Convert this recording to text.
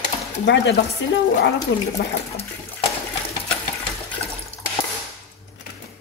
وبعدها بغسله وعلى طول بحطه.